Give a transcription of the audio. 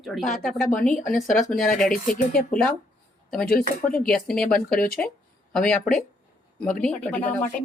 ભાત આપણા બની અને સરસ મજાના રેડી થઈ ગયા છે. પુલાવ તમે જોઈ શકો છો, ગેસને મેં બંધ કર્યો છે. હવે આપણે મગની કઢી બનાવવા માટે.